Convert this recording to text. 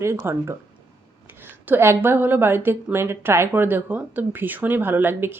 ঘন্ট। তো একবার হলো বাড়িতে মানে এটা ট্রাই করে দেখো, তো ভীষণই ভালো লাগবে।